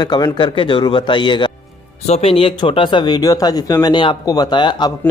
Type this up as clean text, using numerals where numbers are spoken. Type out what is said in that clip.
Comment करके जरूर बताइएगा। सो फ्रेंड, ये एक छोटा सा वीडियो था जिसमें मैंने आपको बताया आप अपने।